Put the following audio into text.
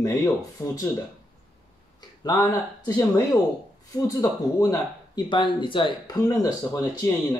没有麸质的。然而呢，这些没有麸质的谷物呢，一般你在烹饪的时候呢，建议呢。